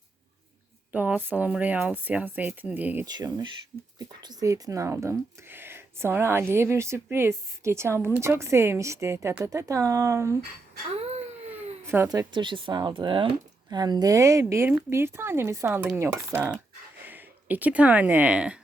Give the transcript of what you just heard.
Doğal salamura yağlı siyah zeytin diye geçiyormuş. Bir kutu zeytin aldım. Sonra Ali'ye bir sürpriz. Geçen bunu çok sevmişti. Ta ta ta tam. Salatalık turşusu aldım. Hem de bir tane mi sandın yoksa? İki tane.